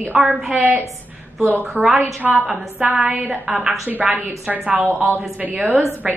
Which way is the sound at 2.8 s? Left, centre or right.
Right.